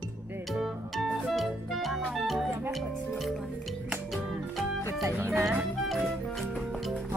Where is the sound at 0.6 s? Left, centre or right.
Centre.